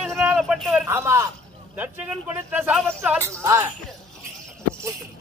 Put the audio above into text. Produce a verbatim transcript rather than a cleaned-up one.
ஆமா. தட்சகன் கொடுத்த சாபத்தால்.